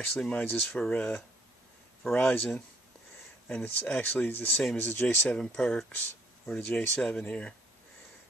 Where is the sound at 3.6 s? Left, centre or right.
Left.